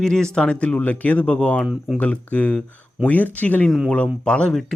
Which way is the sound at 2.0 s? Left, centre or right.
Left.